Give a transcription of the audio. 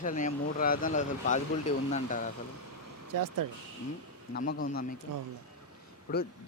మూడు రాజధానులు అసలు పాసిబిలిటీ ఉందంటారు అసలు? చేస్తాడు. నమ్మకం ఉందా మీకు? అవును. ఇప్పుడు.